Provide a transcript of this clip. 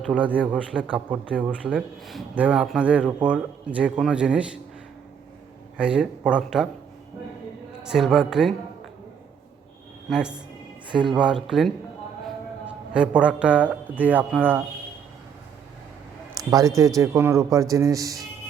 তুলা দিয়ে ঘষলে, কাপড় দিয়ে ঘষলে দেখবেন আপনাদের রূপোর যে কোনো জিনিস, এই যে প্রোডাক্টটা silver clean max silver clean, এই প্রোডাক্টটা দিয়ে আপনারা বাড়িতে যে কোনো রূপার জিনিস।